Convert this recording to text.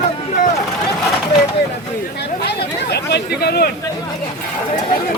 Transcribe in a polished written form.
करून.